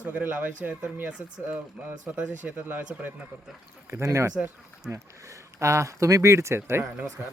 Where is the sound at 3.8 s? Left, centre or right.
Right.